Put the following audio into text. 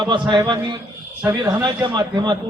बाबासाहेबांनी संविधानाच्या माध्यमातून.